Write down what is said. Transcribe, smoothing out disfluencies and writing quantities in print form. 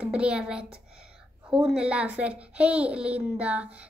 Brevet. Hon läser: Hej Linda.